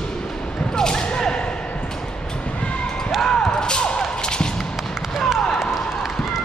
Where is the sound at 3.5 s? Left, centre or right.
Left.